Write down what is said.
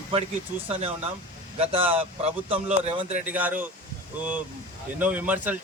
ఇప్పటికీ చూస్తూనే ఉన్నాం. గత ప్రభుత్వంలో రేవంత్ రెడ్డి గారు ఎన్నో విమర్శలు.